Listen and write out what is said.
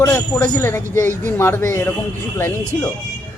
করেছিলে নাকি যে এই দিন মারবে, এরকম কিছু প্ল্যানিং ছিল?